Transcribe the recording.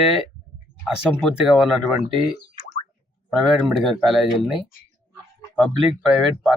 అసంపూర్తిగా ఉన్నటువంటి private medical కాలేజీలని public private.